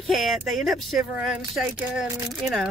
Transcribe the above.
Can't. They end up shivering, shaking, you know.